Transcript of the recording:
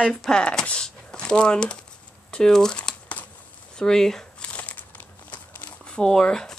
Packs. 1, 2, 3, 4.